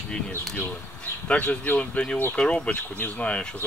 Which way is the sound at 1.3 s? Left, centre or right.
Left.